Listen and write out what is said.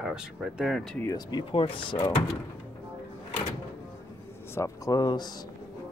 Power strip right there and two USB ports, so soft close.